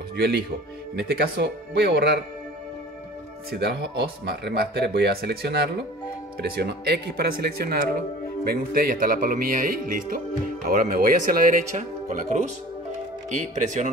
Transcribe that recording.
Yo elijo. En este caso voy a borrar The Last of Us Remastered, voy a seleccionarlo. Presiono X para seleccionarlo. Ven ustedes, ya está la palomilla ahí, listo. Ahora me voy hacia la derecha con la cruz y presiono.